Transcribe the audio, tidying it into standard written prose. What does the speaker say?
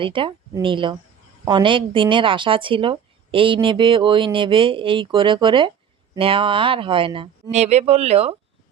গাড়িটা নিল। অনেক দিনের আশা ছিল, এই নেবে ওই নেবে, এই করে করে নেওয়া আর হয় না। নেবে বললেও।